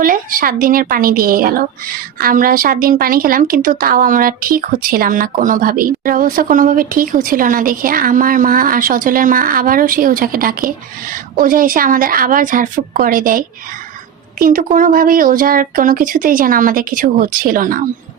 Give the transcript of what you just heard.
বলে 7 দিনের পানি দিয়ে গেল। আমরা 7 দিন পানি খেলাম, কিন্তু তাও আমরা ঠিক হচ্ছিলাম না কোনোভাবেই। অবস্থা কোনোভাবে ঠিক হচ্ছিল না দেখে আমার মা আর সজলের মা আবারও সেই ওঝাকে ডাকে। ওঝা এসে আমাদের আবার ঝাড়ফুঁক করে দেয়, কিন্তু কোনোভাবেই ওঝার কোনো কিছুতেই যেন আমাদের কিছু হচ্ছিল না।